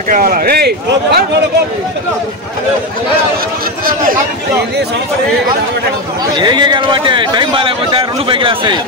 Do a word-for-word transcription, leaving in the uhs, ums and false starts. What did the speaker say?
ఏగే అలవాటే, టైం బాగాలేకపోతే రెండు పైకి వస్తాయి.